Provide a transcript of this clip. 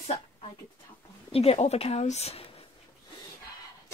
I get the top one. You get all the cows.